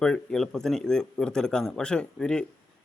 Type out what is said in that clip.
എളുപ്പത്തിന് ഇത് ഉയർത്തെടുക്കാമെന്ന്. പക്ഷേ ഇവർ.